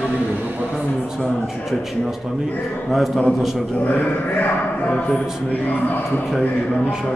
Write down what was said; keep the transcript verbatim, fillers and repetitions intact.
Եվրոպական Միության, ինչու չէ Չինաստանի, նաև տարածաշրջանային տերությունների, Թուրքիայի, Իրանի։